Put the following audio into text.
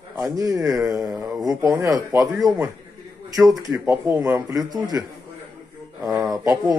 Они выполняют подъемы четкие по полной амплитуде, по полной.